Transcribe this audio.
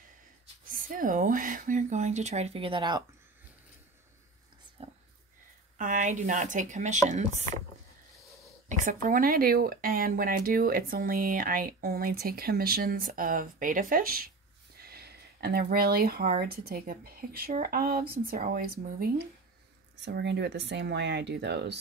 So we're going to try to figure that out. So I do not take commissions except for when I do, and when I do, I only take commissions of betta fish, and they're really hard to take a picture of since they're always moving. So we're going to do it the same way I do those.